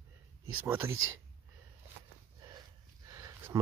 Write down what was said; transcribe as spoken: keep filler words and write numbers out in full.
И смотрите.